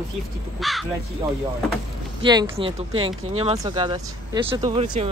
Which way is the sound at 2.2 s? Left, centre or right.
Centre.